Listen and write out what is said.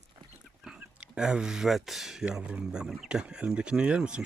Evet yavrum benim. Gel elimdekini yer misin?